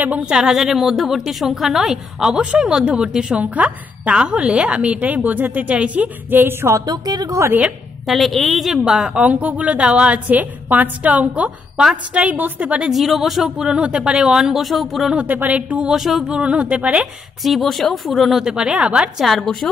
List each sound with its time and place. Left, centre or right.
0.2 s a woman's voice: centre
3.5 s a woman's voice: right
6.3 s speech: right
6.9 s a woman's voice: right
8.1 s a woman's voice: centre
8.9 s a woman's voice: centre
12.8 s speech: centre
15.3 s a woman's voice: right
15.9 s a woman's voice: centre
16.3 s a woman's voice: centre
17.4 s a woman's voice: centre
18.4 s speech: centre
19.1 s a woman's voice: centre